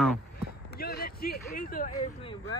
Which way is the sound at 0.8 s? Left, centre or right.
Left.